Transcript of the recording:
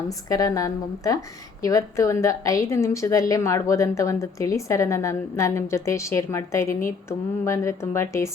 ನಮಸ್ಕಾರ, ನಾನು ಮಮತಾ. ಇವತ್ತು ಒಂದು 5 ನಿಮಿಷದಲ್ಲೇ ಮಾಡ್ಬೋದಂಥ ಒಂದು ತಿಳಿ ಸಾರನ್ನು ನಾನು ನಿಮ್ಮ ಜೊತೆ ಶೇರ್ ಮಾಡ್ತಾಯಿದ್ದೀನಿ. ತುಂಬ ಅಂದರೆ ತುಂಬ ಟೇಸ್ಟಿ.